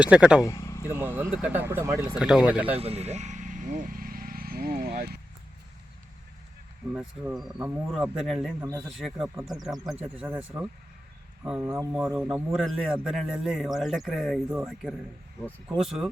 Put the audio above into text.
ಎಷ್ಟನೇ ಕಟಾವು? ಇದು ಒಂದು ಕಟಾವು ಕೂಡ ಮಾಡಿಲ್ಲ ಸರ್. ಕಟಾವು ಮಾಡಿಲ್ಲ. ಕಟಾವು ಬಂದಿದೆ. ನಮ್ಮ ಹೆಸರು, ನಮ್ಮೂರು ಅಬ್ಬೇನಹಳ್ಳಿ. ನಮ್ಮ ಹೆಸರು ಶೇಖರಪ್ಪ ಅಂತ, ಗ್ರಾಮ ಪಂಚಾಯತಿ ಸದಸ್ಯರು. ನಮ್ಮೂರಲ್ಲಿ ಅಬ್ಬೇನಹಳ್ಳಿಯಲ್ಲಿ 2 ಎಕರೆ ಇದು ಹಾಕಿರೋ ಕೋಸು.